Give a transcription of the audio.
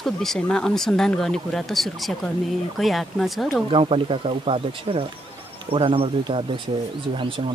विषयमा अनुसन्धान गर्ने कुरा त सुरक्षाकर्मीकै हातमा छ। र गाउँपालिकाका उपाध्यक्ष र वडा नम्बर 2 का अध्यक्षज्यू हामीसँग।